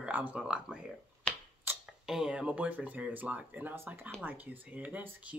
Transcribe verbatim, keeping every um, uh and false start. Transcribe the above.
I was gonna lock my hair. And my boyfriend's hair is locked. And I was like, I like his hair. That's cute.